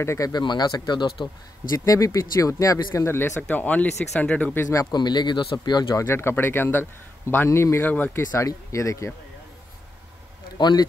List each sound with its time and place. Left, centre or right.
0.0 s speech: left
0.3 s speech: left
1.9 s speech: left
3.4 s speech: centre
4.9 s speech: left
6.0 s speech: left
10.6 s speech: left